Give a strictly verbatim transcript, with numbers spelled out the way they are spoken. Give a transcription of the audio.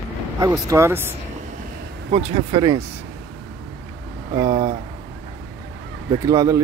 Águas Claras, ponto de referência. Ah, daquele lado ali.